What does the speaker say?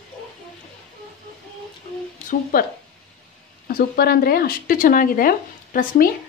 Super super ಅಂದರೆ ಅಷ್ಟು ಚೆನ್ನಾಗಿದೆ. Trust me.